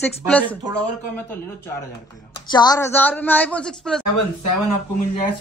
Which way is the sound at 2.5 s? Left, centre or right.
Centre.